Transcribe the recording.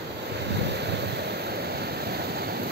(no speech)